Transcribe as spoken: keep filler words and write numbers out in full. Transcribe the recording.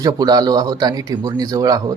पुढे आलो आहोत आणि टेंभुर्णीजवळ आहोत.